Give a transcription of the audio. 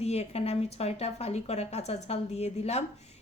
দিয়ে এখানে আমি 6টা ফালি করা কাঁচা ঝাল দিয়ে দিলাম।